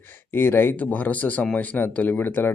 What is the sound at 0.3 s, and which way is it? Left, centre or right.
Speech, left.